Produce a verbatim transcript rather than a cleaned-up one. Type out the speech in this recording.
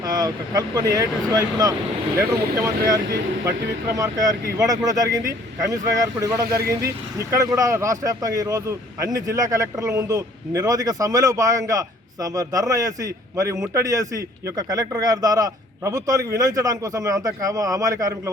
ఆ, కలుపుకొని ఏఐటీసీ వైపున లెటర్ ముఖ్యమంత్రి గారికి, భట్టి విక్రమార్క గారికి ఇవ్వడం కూడా జరిగింది. కమిషనర్ గారికి కూడా ఇవ్వడం జరిగింది. ఇక్కడ కూడా రాష్ట్ర వ్యాప్తంగా ఈరోజు అన్ని జిల్లా కలెక్టర్ల ముందు నిరోధిక సమ్మెలో భాగంగా సమ- ధర్నా చేసి, మరి ముట్టడి చేసి, ఈ యొక్క కలెక్టర్ గారి ద్వారా ప్రభుత్వానికి విన్నవించడానికి కోసం మేము అంత హమాలి కార్మికులు.